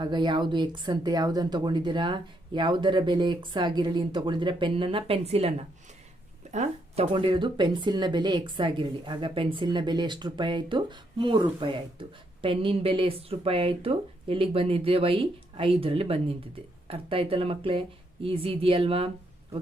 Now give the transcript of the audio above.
ಆಗ ಯಾವುದು ಎಕ್ಸ್ ಅಂತ ಯಾವುದನ್ನು ತಗೊಂಡಿದ್ದೀರಾ? ಯಾವುದರ ಬೆಲೆ ಎಕ್ಸ್ ಆಗಿರಲಿ ಅಂತ ತಗೊಂಡಿದ್ದೀರಾ? ಪೆನ್ನನ್ನು, ಪೆನ್ಸಿಲನ್ನು? ತಗೊಂಡಿರೋದು ಪೆನ್ಸಿಲ್ನ ಬೆಲೆ ಎಕ್ಸ್ ಆಗಿರಲಿ. ಆಗ ಪೆನ್ಸಿಲ್ನ ಬೆಲೆ ಎಷ್ಟು ರೂಪಾಯಿ ಆಯಿತು? 3 ರೂಪಾಯಿ ಆಯಿತು. ಪೆನ್ನಿನ ಬೆಲೆ ಎಷ್ಟು ರೂಪಾಯಿ ಆಯಿತು? ಎಲ್ಲಿಗೆ ಬಂದಿದೆ? ವೈ 5ರಲ್ಲಿ ಬಂದು ನಿಂತಿದೆ. ಅರ್ಥ ಆಯ್ತಲ್ಲ ಮಕ್ಕಳೇ? ಈಸಿ ಇದೆಯಲ್ವಾ?